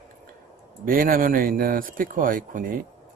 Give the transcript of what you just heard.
메인 화면에 있는 스피커 아이콘이